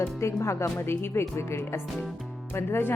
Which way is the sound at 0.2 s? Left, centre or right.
Left.